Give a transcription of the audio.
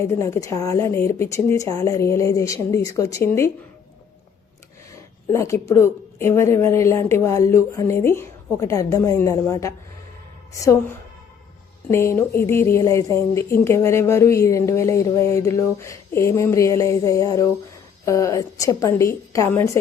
నాకు చాలా నేర్పించింది, చాలా రియలైజేషన్ తీసుకొచ్చింది. నాకు ఇప్పుడు ఎవరెవరు ఎలాంటి వాళ్ళు అనేది ఒకటి అర్థమైంది అనమాట. సో నేను ఇది రియలైజ్ అయింది. ఇంకెవరెవరు ఈ 2025లో ఏమేం రియలైజ్ అయ్యారో చెప్పండి కామెంట్స్.